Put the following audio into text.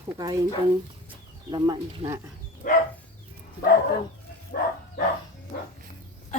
Hukayin kong laman na. Dito.